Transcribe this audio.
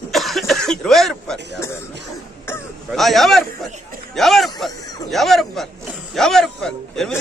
20 రూపాయలు, 50 రూపాయలు, 50 రూపాయలు, 50 రూపాయలు, 50 రూపాయలు, 50 రూపాయలు, 8.